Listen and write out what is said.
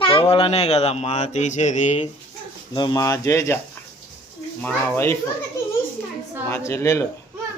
పోవాలనే కదమ్మా తీసేది. నువ్వు మా జేజ, మా వైఫ్, మా చెల్లెలు.